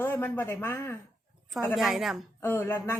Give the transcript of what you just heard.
ยมันบ่ได้มา เฝ้ายายนำ เออแล้วนั่ง